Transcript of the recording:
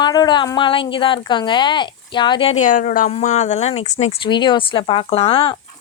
மாடோட அம்மாலாம் இங்கே தான் இருக்காங்க. யார் யார் யாரோட அம்மா அதெல்லாம் நெக்ஸ்ட் வீடியோஸில் பார்க்கலாம்.